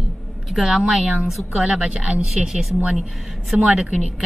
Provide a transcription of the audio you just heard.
Juga ramai yang suka lah bacaan share-share semua ni. Semua ada keunikan.